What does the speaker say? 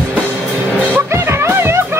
Looking at all you.